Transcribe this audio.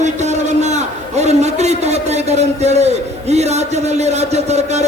ವಿಚಾರವನ್ನ ಅವರು ನಕಲಿ ತಗೋತಾ ಇದ್ದಾರೆ ಅಂತೇಳಿ ಈ ರಾಜ್ಯದಲ್ಲಿ ರಾಜ್ಯ ಸರ್ಕಾರ.